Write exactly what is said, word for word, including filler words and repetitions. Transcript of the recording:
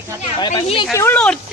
ไอ้เหี้ยคิ้วหลุด